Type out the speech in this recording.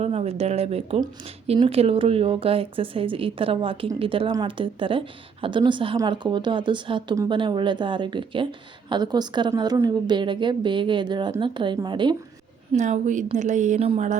ನಾವು ಎದ್ದೇಳಲೇಬೇಕು. ಇನ್ನು ಕೆಲವರು ಯೋಗ, ಎಕ್ಸಸೈಸ್, ಈ ಥರ ವಾಕಿಂಗ್ ಇದೆಲ್ಲ ಮಾಡ್ತಿರ್ತಾರೆ. ಅದನ್ನು ಸಹ ಮಾಡ್ಕೋಬೋದು. ಅದು ಸಹ ತುಂಬಾ ಒಳ್ಳೆಯದು ಆರೋಗ್ಯಕ್ಕೆ. ಅದಕ್ಕೋಸ್ಕರನಾದರೂ ನೀವು ಬೆಳಗ್ಗೆ ಬೇಗ ಎದ್ದೇಳೋದನ್ನ ಟ್ರೈ ಮಾಡಿ. ನಾವು ಇದನ್ನೆಲ್ಲ ಏನೂ ಮಾಡಲ್ಲ.